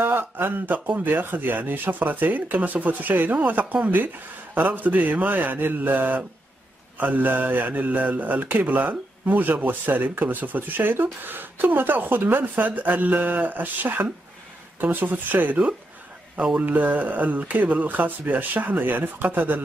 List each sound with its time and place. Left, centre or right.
0.0 s a man's voice: right